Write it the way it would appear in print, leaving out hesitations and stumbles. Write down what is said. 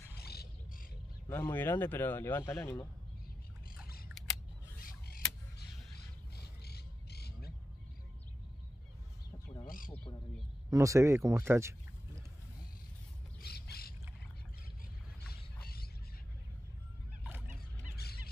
No es muy grande, pero levanta el ánimo. A ver. ¿Está por abajo o por arriba? No se ve cómo está, che.